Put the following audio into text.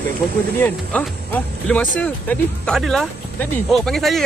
Aku tadi kan? Ah? Bila masa? Tadi? Tak adalah. Tadi? Oh, panggil saya.